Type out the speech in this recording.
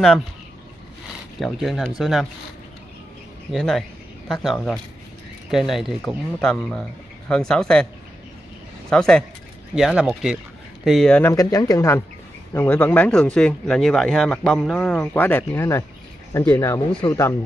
5, chậu Chơn Thành số 5 như thế này, thắt ngọn rồi. Cây này thì cũng tầm hơn 6 cm, 6 cm, giá là 1 triệu. Thì năm cánh trắng Chơn Thành Nguyễn vẫn bán thường xuyên là như vậy ha, mặt bông nó quá đẹp như thế này. Anh chị nào muốn sưu tầm.